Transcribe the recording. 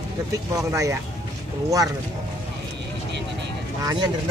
Ketik Bawang Dayak, keluar nanti. Nah, ini yang.